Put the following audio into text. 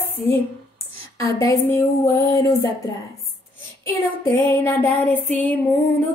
Nasci há 10 mil anos atrás e não tem nada nesse mundo.